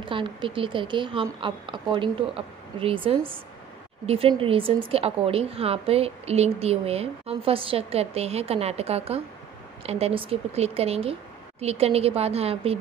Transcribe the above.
Card पे click करके हम अब according to regions, different regions के अकॉर्डिंग यहाँ पर लिंक दिए हुए हैं। हम फर्स्ट चेक करते हैं कर्नाटका का एंड then उसके ऊपर क्लिक करेंगे। क्लिक करने के बाद यहाँ पे।